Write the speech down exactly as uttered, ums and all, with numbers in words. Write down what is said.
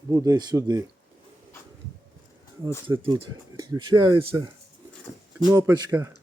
Буде і сюди. Оце тут підключається кнопочка.